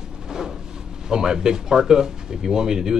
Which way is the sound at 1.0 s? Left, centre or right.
Centre.